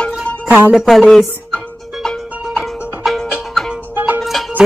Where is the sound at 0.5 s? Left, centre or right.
Right.